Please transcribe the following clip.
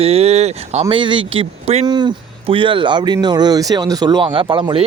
அமைதிக்கு பின் புயல் அப்படின்னு ஒரு விஷயம் வந்து சொல்லுவாங்க பழமொழி.